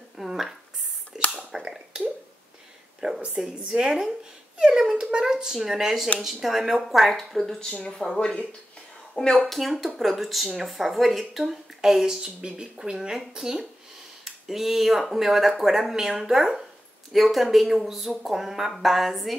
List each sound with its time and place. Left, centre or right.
0.2 s a sound: centre
3.0 s a sound: right
3.5 s a woman's voice: right
7.3 s speech: centre
8.2 s a woman's voice: left
9.4 s speech: centre
12.4 s speech: right; by 19.3 s centre